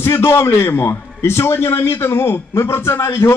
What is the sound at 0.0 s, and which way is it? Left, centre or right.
A man's voice, left.